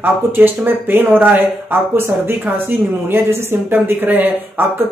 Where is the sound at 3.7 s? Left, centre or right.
Right.